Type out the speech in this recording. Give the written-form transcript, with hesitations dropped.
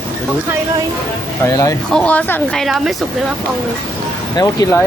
ไปดู ไข่หน่อย ไข่อะไร เขาขอสั่งไข่ดาวไม่สุกเลยว่าฟองหนึง แม่ว่ากินอะไร